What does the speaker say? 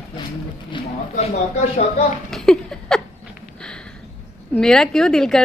माँ का नाका शाका। मेरा क्यों दिल कर।